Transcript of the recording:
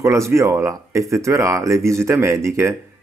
Nicolas Viola effettuerà le visite mediche.